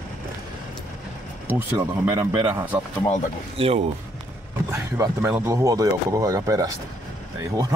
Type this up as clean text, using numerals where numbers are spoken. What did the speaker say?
Bussilla tuohon meidän perähän sattumalta, kun Joo. Hyvä, että meillä on tullut huoltojoukko koko ajan perästä. Ei huono.